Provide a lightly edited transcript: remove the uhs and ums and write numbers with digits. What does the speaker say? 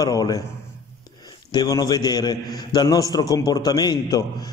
Parole. Devono vedere dal nostro comportamento,